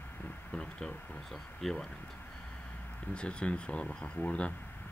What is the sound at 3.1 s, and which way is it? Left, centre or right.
A man's voice, centre.